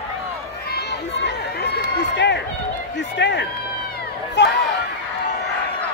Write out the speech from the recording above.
He's scared. He's scared. He's scared. Fuck!